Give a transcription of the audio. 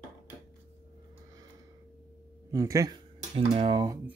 Okay, and now